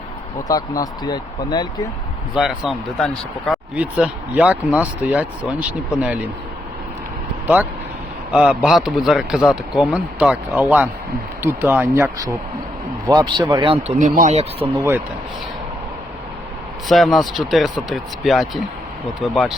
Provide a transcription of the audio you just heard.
Отак у нас стоять панельки. Зараз вам детальніше покажу. Дивіться, як у нас стоять сонячні панелі. Так. Багато будуть зараз казати комент, так, але тут ніякого вообще варіанту немає, як встановити. Це в нас 435. От ви бачите.